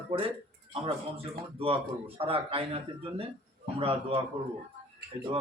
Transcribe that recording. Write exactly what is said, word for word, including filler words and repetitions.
পরে আমরা কমসে কম দোয়া করব, সারা কায়নাতের জন্যে আমরা দোয়া করব। এই দোয়া।